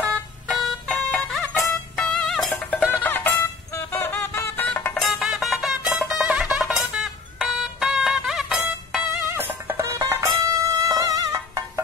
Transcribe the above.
(no speech)